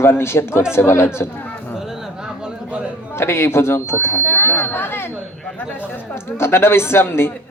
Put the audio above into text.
নিষেধ করছে বলার জন্য, তাহলে এই পর্যন্ত থাক, কথাটা বিশ্রাম দিই।